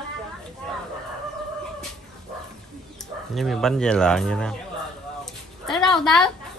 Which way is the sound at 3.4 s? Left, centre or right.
Centre.